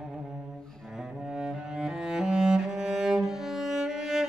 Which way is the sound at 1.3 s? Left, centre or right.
Centre.